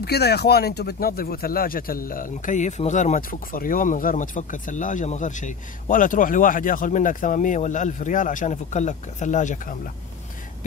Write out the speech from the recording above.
بكذا يا اخوان أنتم بتنظفوا ثلاجة المكيف من غير ما تفك فريون، من غير ما تفك الثلاجة، من غير شيء، ولا تروح لواحد ياخذ منك 800 ولا 1000 ريال عشان يفك لك ثلاجة كاملة.